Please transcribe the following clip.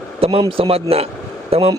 તમામ સમાજના તમામ.